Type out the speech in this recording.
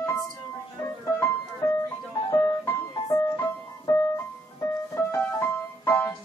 Can still remember or read all the notes.